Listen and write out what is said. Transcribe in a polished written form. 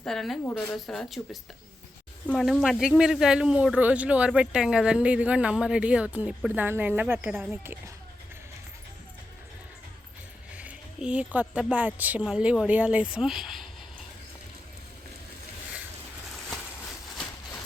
అనేది మూడో రోజు తర్వాత చూపిస్తాను. మనం మజ్జిగ మిరపకాయలు 3 రోజులు ఊరబెట్టాం కదండి. ఇదిగోండి అమ్మ రెడీ అవుతుంది ఇప్పుడు దాన్ని ఎండబెట్టడానికి. ఈ కొత్త బ్యాచ్ మళ్ళీ వడియాలేసాం.